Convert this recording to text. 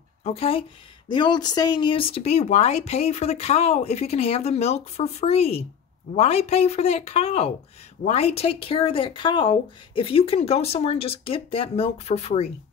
Okay? The old saying used to be, why pay for the cow if you can have the milk for free? Why pay for that cow? Why take care of that cow if you can go somewhere and just get that milk for free?